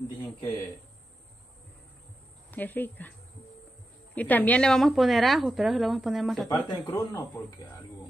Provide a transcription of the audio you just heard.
Dicen que es rica. Y también le vamos a poner ajo, pero eso le vamos a poner más ratito. Se parte en cruz, no, porque algo.